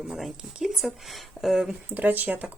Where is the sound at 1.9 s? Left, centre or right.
Right.